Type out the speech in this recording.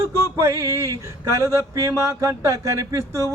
పై కలదప్పి మా కంట కనిపిస్తూ.